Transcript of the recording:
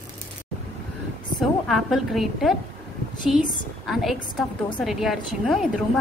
So apple grated cheese and egg stuff dosa ready ஆயிடுச்சுங்க. இது ரொம்ப